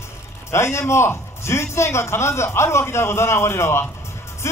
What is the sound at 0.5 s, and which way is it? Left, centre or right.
A man's voice, left.